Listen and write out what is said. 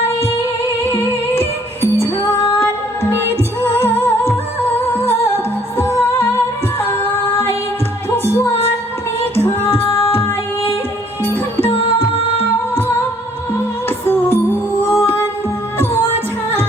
ฉันมีชื่อ สาหร่ายทุกวันนี้ขาย ขนม ส่วนตัวฉั